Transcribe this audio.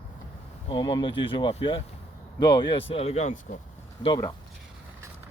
O, mam nadzieję, że łapie. No, jest elegancko. Dobra.